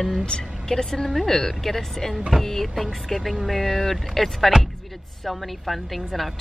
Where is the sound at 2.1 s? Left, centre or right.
Centre.